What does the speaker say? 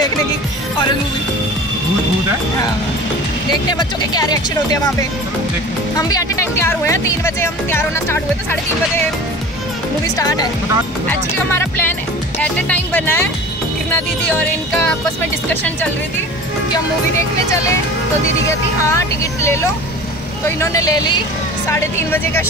देखने की horror movie. भूत भूत है। हाँ, देखते हैं बच्चों के क्या रिएक्शन होते हैं वहाँ पे। हम भी एट ए टाइम तैयार हुए हैं, 3 बजे हम तैयार होना स्टार्ट हुए थे, 3:30 बजे मूवी स्टार्ट है। एक्चुअली हमारा प्लान एट ए टाइम बना है। किरणा दीदी और इनका आपस में डिस्कशन चल रही थी कि हम मूवी देखने चले, तो दीदी कहती हाँ टिकट ले लो, तो इन्होंने ले ली। 3:30 बजे का।